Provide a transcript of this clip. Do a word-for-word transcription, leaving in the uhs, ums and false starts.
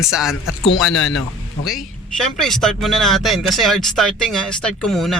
Saan at kung ano-ano. Okay? Syempre, start muna natin kasi hard starting ha. Start ko muna.